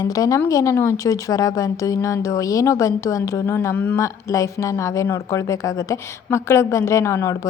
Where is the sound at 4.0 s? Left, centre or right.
Left.